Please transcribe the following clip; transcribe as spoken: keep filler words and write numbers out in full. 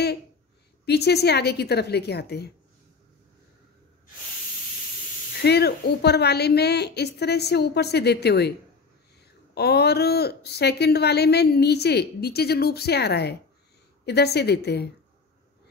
पीछे से आगे की तरफ लेके आते हैं। फिर ऊपर वाले में इस तरह से ऊपर से देते हुए और सेकंड वाले में नीचे नीचे जो लूप से आ रहा है इधर से देते हैं।